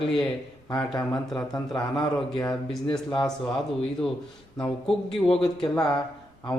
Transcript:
ಮಾಟ ಮಂತ್ರ ತಂತ್ರ, ಅನಾರೋಗ್ಯ, ಬಿಸ್ನೆಸ್ ಲಾಸು, ಅದು ಇದು, ನಾವು ಕುಗ್ಗಿ ಹೋಗೋದಕ್ಕೆಲ್ಲ.